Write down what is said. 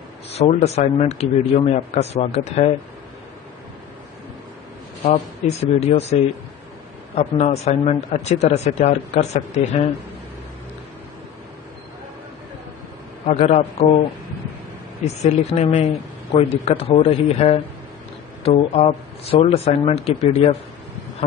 Solved assignment की video में आपका स्वागत है। आप इस वीडियो से अपना असाइनमेंट अच्छी तरह से तैयार कर सकते हैं। अगर आपको इससे लिखने में कोई दिक्कत हो रही है तो आप सोल्ड असाइनमेंट की PDF।